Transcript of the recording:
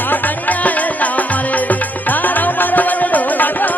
કણિયા એલા મારે તારો મારો વલડો.